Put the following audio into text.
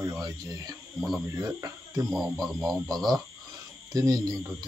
ཡོང་ཡ་གི་སྨོན་ལམ་ཡོད། དེ་མ་འོངས་པ་ལ་མ་འོངས་པ་ལ་དེ་ནི་སྙིང་སྟོབས་དེ།